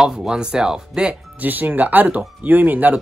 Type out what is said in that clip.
Of oneself で自信があるという意味になる。